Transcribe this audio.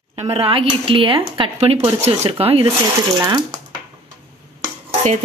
நம்ம ராகி இட்லியை கட் பண்ணி பொரிச்சு வச்சுருக்கோம், இதை சேர்த்துக்கலாம். சேர்த்து.